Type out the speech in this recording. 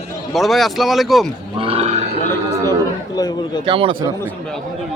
বড় ভাই, আসসালামু আলাইকুম। কেমন আছেন আপনি?